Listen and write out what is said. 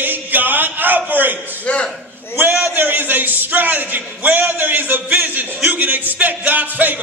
God operates. Yeah. Where there is a strategy, where there is a vision, you can expect God's favor.